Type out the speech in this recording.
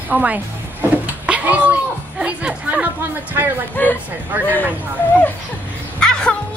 Oh my. Paisley, climb up on the tire like Lily said. Or never mind. Ow.